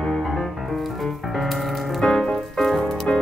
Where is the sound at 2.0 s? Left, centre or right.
Centre.